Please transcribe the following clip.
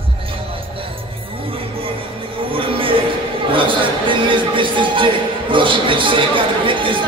Who them boys, nigga, who them is? Who step in this bitch, this jit? Who bitch say got a big this.